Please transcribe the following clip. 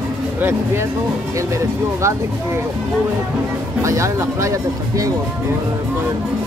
Recibiendo el merecido gane que obtuve allá en las playas de Santiago por el